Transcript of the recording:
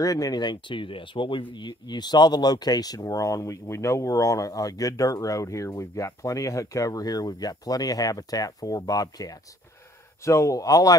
There isn't anything to this. What you saw the location we're on. We know we're on a good dirt road here. We've got plenty of cover here. We've got plenty of habitat for bobcats. So all I